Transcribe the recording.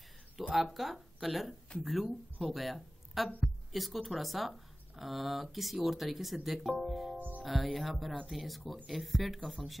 तो आपका colour blue हो गया। अब इसको थोड़ा सा किसी और तरीके से देख, यहाँ पर आते हैं, इसको F8 का फंक्शन।